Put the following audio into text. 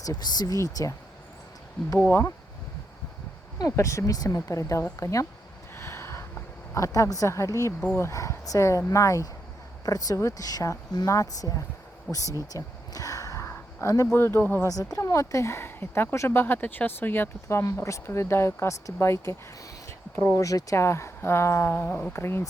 В світі. Бо, ну, перше місце ми передали коням. А так взагалі, бо це найпрацьовитіша нація у світі. Не буду довго вас затримувати. І так уже багато часу я тут вам розповідаю казки, байки про життя українців.